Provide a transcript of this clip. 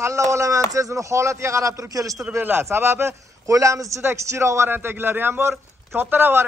Tanlab olaman desangiz, uni holatiga qarab turib kelishtirib beriladi. Sababi qo'ylarimiz ichida kichikroq variantdagilari ham bor, kattaroq.